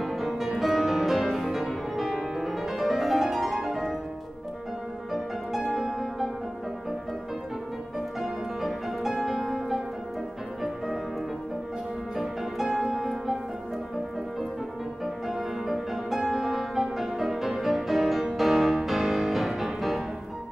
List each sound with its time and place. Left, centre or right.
0.0 s music: centre
5.7 s music: centre
8.2 s music: centre
12.2 s music: centre
15.2 s music: centre